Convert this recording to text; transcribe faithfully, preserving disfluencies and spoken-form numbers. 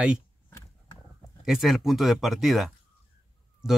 Ahí. Este es el punto de partida.